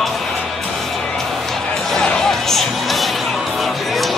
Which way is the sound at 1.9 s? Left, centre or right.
Centre.